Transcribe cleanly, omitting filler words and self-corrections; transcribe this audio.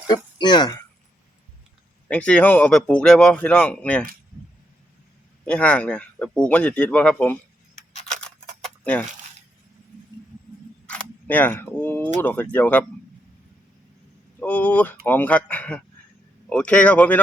อึ๊บเนี่ย จังซี่เฮาเอาไปปลูกได้บ่พี่น้องเนี่ย นี่ฮากเนี่ย ไปปลูกมันสิติดบ่ครับผม เนี่ย เนี่ย โอ้ ดอกกระเจียวครับ โอ้ หอมคัก โอเคครับผมพี่น้อง